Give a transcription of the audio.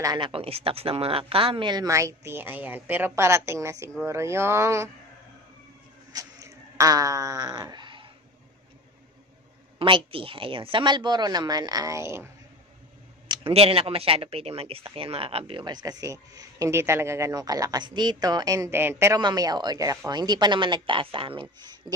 Wala na akong stocks ng mga Camel Mighty. Ayan. Pero parating na siguro yung Mighty. Ayun. Sa Marlboro naman ay hindi rin ako masyado pwede mag-stock yan, mga ka-viewers, kasi hindi talaga ganun kalakas dito. And then, pero mamaya order ako. Hindi pa naman nagtaas sa amin. Hindi.